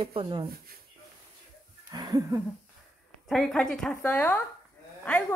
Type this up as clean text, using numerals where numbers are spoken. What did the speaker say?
예뻐 눈. 자기 가지 잤어요? 아이고.